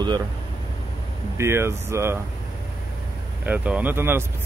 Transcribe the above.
Без этого. Ну, это, наверное,